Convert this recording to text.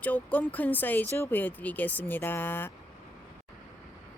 조금 큰 사이즈 보여드리겠습니다.